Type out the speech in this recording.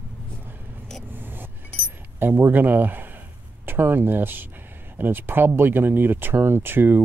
And we're gonna turn this, and it's probably gonna need a turn to